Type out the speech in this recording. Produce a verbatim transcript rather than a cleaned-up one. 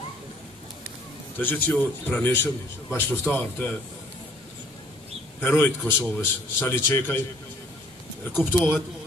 Të gjithë ju të pranishëm, bashkëluftëtarë të heroit të Kosovës, Sali Çekaj, kuptohet.